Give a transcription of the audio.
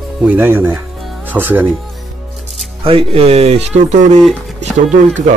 もういないよね。さすがに。はい、一通りっていうか、